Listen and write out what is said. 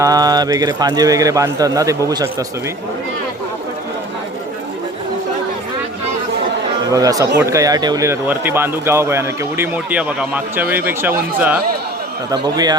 वगैरे फांदी वगैरे बांधतात ना, ते बघू शकतास तुम्ही. हे बघा, सपोर्ट का या ठेवलेले आहेत वरती बांधूक गाव गया. केवढी मोठी आहे बघा, मागच्या वेळीपेक्षा उंच. आता बघूया.